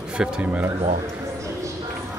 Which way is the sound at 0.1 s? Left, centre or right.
Centre.